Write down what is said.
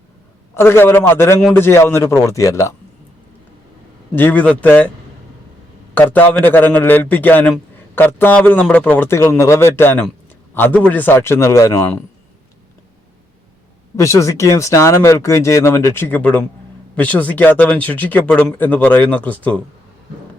അത് കേവലം അധരം കൊണ്ട് ചെയ്യാവുന്നൊരു പ്രവൃത്തിയല്ല. ജീവിതത്തെ കർത്താവിന്റെ കരങ്ങളിൽ ഏൽപ്പിക്കാനും കർത്താവിൽ നമ്മുടെ പ്രവൃത്തികൾ നിറവേറ്റാനും അതുവഴി സാക്ഷ്യം നൽകാനുമാണ്. വിശ്വസിക്കുകയും സ്നാനമേൽക്കുകയും ചെയ്യുന്നവൻ രക്ഷിക്കപ്പെടും, വിശ്വസിക്കാത്തവൻ ശിക്ഷിക്കപ്പെടും എന്ന് പറയുന്ന ക്രിസ്തു.